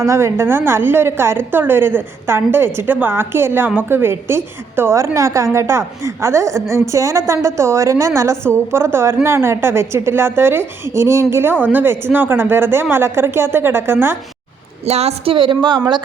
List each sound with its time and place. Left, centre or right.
0.0 s a woman's voice: right
11.6 s a woman's voice: right